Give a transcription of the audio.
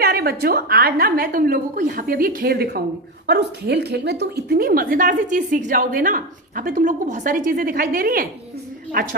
प्यारे बच्चों, आज ना मैं तुम लोगों को यहाँ पे अभी खेल दिखाऊंगी और उस खेल खेल में तुम इतनी मजेदार सी चीज सीख जाओगे ना। यहाँ पे तुम लोग को बहुत सारी चीजें दिखाई दे रही हैं। अच्छा।